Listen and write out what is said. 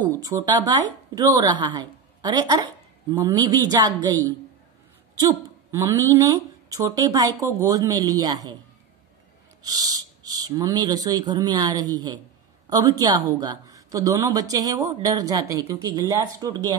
छोटा भाई रो रहा है। अरे अरे, मम्मी भी जाग गई। चुप, मम्मी ने छोटे भाई को गोद में लिया है। मम्मी रसोई घर में आ रही है, अब क्या होगा? तो दोनों बच्चे हैं वो डर जाते हैं क्योंकि गिलास टूट गया।